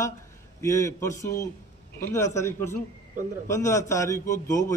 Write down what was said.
ये परसों 15 तारीख, परसों 15 तारीख को 2 बजे।